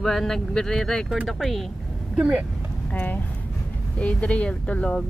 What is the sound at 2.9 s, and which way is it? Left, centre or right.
Speech, left.